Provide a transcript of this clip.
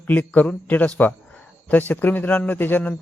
Click करून status पहा. तर शेतकरी मित्रांनो, त्याच्यानंतर.